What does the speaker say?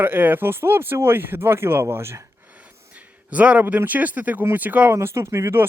Толстолоб цей 2 кіла важить. Зараз будемо чистити, кому цікаво, наступний відос.